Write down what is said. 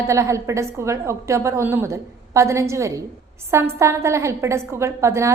തല help ഡെസ്കുകൾ October 1 മുതൽ 15 വരെയും സംസ്ഥാനതല ഹെൽപ്പ് ഡെസ്കുകൾ 16.